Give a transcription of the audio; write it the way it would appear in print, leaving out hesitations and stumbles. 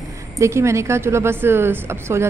देखिए मैंने कहा चलो बस अब सो।